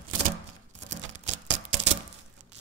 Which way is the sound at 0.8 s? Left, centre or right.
Right.